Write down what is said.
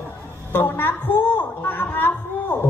โอ่งน้ำคู่ต้นมะพร้าวคู่